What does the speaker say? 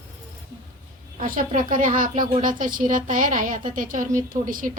अशा प्रकारे हा आपला गोडाचा शिरा तयार आहे. आता त्याच्यावर मी थोडीशी.